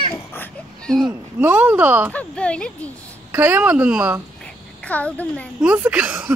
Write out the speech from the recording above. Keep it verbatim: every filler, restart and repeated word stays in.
Ne oldu? Böyle değil. Kayamadın mı? Kaldım ben. Nasıl kaldın?